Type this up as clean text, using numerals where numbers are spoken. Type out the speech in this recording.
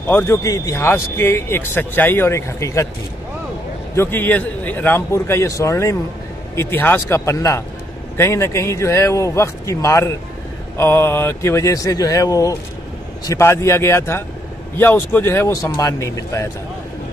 और जो कि इतिहास के एक सच्चाई और एक हकीकत थी, जो कि ये रामपुर का ये स्वर्णिम इतिहास का पन्ना कहीं ना कहीं जो है वो वक्त की मार की वजह से जो है वो छिपा दिया गया था या उसको जो है वो सम्मान नहीं मिल पाया था।